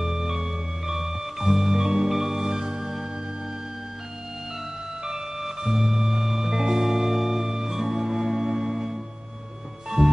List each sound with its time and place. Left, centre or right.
0.0 s music: centre
5.0 s music: centre
6.6 s music: centre
6.9 s music: centre